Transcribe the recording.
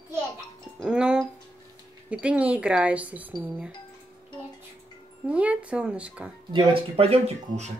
Деда. Ну, и ты не играешься с ними. Нет. Нет, солнышко. Девочки, пойдемте кушать.